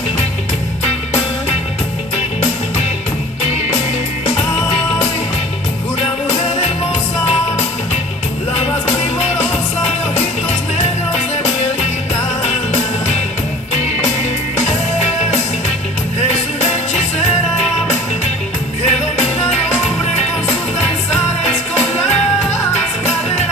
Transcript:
Ay, una mujer hermosa, la más primorosa, de ojitos negros, de piel gitana. Es una hechicera que domina al hombre con sus danzares, con las caderas.